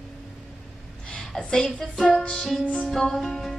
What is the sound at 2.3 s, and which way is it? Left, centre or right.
Music, centre.